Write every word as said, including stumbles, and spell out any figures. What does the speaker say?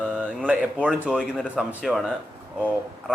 നിങ്ങൾ എപ്പോഴും ചോദിക്കുന്നൊരു സംശയമാണ്, ഓ.